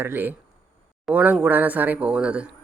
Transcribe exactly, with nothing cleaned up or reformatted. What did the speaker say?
ഓണം കൂടാനാ സാറേ പോകുന്നത്.